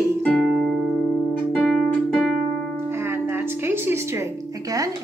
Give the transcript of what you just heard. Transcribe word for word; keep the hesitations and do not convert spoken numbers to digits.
And that's Casey's jig. Again,